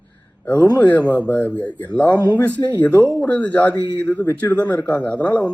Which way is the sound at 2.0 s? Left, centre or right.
Left.